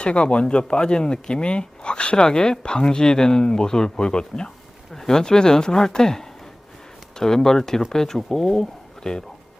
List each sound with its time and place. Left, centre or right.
0.0 s speech: left